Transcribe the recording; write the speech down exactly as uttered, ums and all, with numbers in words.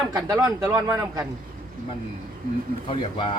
ำกันตะล่อนตะล่อนมานำกัน มันมันเขาเรียกว่า